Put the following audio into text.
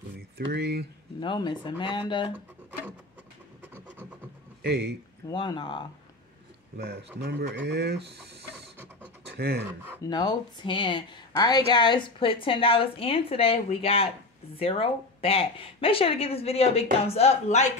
23. No, Miss Amanda. 8. 1 off. Last number is 10. No 10. All right, guys, put $10 in today. We got 0 back. Make sure to give this video a big thumbs up, like,